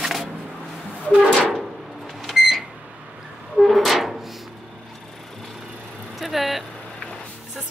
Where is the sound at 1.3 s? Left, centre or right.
Left.